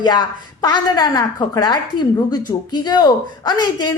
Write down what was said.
પાંદડાના ખખડાટથી મૃગ ચોંકી ગયો અને તેણે